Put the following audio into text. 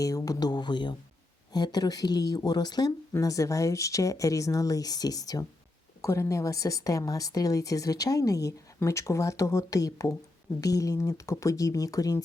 Будовою. Гетерофілію у рослин називають ще різнолистістю. Коренева система стрілиці звичайної мичкуватого типу, білі ниткоподібні корінці.